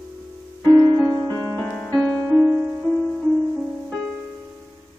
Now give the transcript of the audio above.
(no speech)